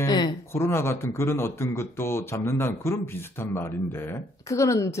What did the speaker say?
네. 코로나 같은 그런 어떤 것도 잡는다는 그런 비슷한 말인데. 그거는.